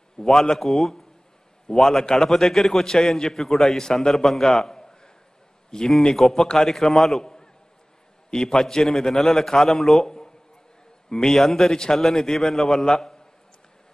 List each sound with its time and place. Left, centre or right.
0.2 s a man's voice: centre